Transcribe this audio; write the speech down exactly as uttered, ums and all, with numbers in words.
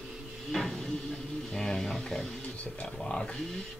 And okay, just hit that log.